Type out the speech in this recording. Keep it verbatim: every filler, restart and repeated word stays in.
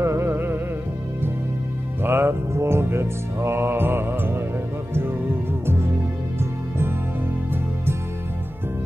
That wounded side of you.